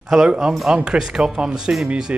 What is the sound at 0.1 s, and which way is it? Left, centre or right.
Speech, centre.